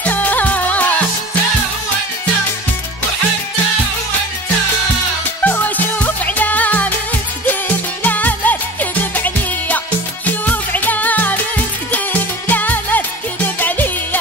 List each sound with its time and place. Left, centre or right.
0.0 s music: left
5.4 s music: left